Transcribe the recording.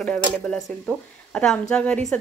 Available असेल तो. आता आमच्या घरी.